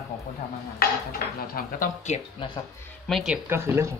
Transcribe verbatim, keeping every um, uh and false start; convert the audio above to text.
ของคนทำอาหารนะครับเราทำก็ต้องเก็บนะครับ ไม่เก็บก็คือเรื่องของ